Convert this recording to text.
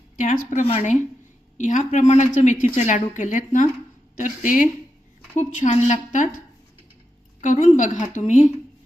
त्याचप्रमाणे ह्या प्रमाणात जर मेथीचे लाडू केलेत ना तर ते खूप छान लागतात. करून बघा तुम्ही.